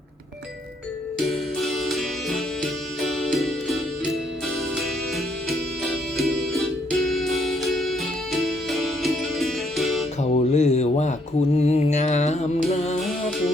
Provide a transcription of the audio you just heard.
เขาลือว่าคุณงามนัก